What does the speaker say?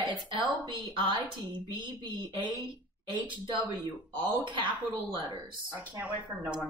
It's LBITBBAHW, all capital letters. I can't wait for no one.